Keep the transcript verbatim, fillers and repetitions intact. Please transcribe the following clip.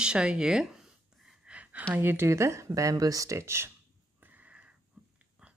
Show you how you do the bamboo stitch.